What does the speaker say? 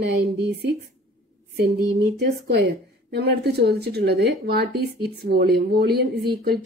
96 centimetre square. നമ്മളടുത്ത് ചോദിച്ചിട്ടുള്ളത് what is its volume. Volume is equal.